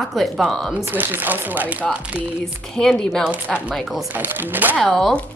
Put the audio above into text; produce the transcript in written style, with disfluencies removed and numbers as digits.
Chocolate bombs, which is also why we got these candy melts at Michael's as well.